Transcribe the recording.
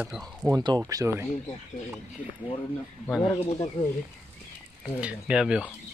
Yo'q. 10 ta olib ketavering. Mana. Boriga bo'lsa qilaylik. Gap yo'q.